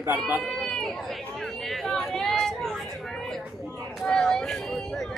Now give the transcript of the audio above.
About it, bud.